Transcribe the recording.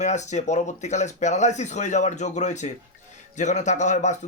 আসছে, পরবর্তীকালে প্যারালাইসিস হয়ে যাওয়ার যোগ রয়েছে। যেখানে থাকা হয় বাস্তু।